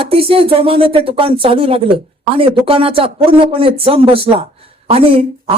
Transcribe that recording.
अतिशय जोमानं ते दुकान चालू लागलं आणि दुकानाचा पूर्णपणे जम बसला आणि.